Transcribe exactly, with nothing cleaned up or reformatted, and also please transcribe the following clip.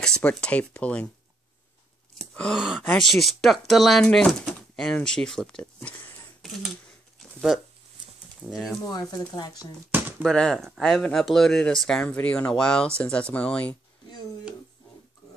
Expert tape pulling. And she stuck the landing! And she flipped it. Mm-hmm. But, yeah. More for the collection. But uh, I haven't uploaded a Skyrim video in a while, since that's my only... Beautiful.